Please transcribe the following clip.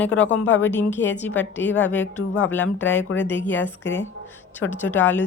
অনেক রকমভাবে ডিম খেয়েছি, বাট এইভাবে একটু ভাবলাম ট্রাই করে দেখি আজকে। ছোট ছোট আলু।